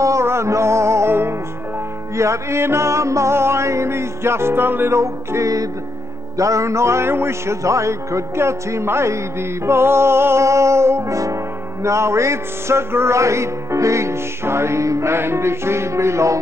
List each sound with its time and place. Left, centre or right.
0.0 s music: right